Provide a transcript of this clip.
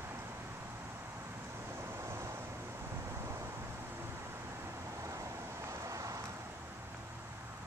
(no speech)